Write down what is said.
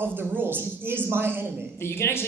Of the rules. He is my enemy. You can actually